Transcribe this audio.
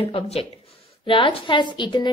Object. Raj has eaten.